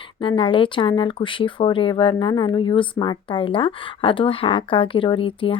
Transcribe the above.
ನನ್ನ ಹಳೆ ಚಾನಲ್ ಖುಷಿ ಫಾರ್ ಎವರ್ನ ನಾನು ಯೂಸ್ ಮಾಡ್ತಾಯಿಲ್ಲ. ಅದು ಹ್ಯಾಕ್ ಆಗಿರೋ ರೀತಿ.